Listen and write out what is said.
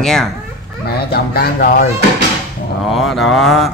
Nha. Mẹ chồng can rồi. Đó đó.